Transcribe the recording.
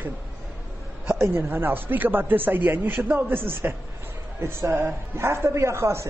I'll speak about this idea, and you should know this is it's you have to be a chassid.